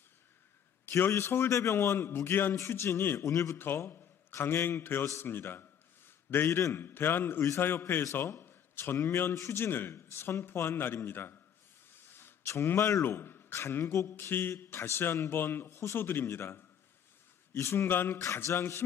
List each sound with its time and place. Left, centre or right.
0.8 s a man's voice: left
3.5 s a man's voice: left
5.2 s a sound: left
6.8 s a man's voice: left
8.2 s a sound: left
8.9 s a man's voice: left
18.2 s music: left
18.6 s a man's voice: left